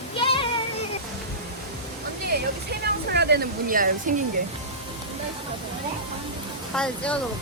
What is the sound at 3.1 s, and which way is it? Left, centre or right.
Speech, right.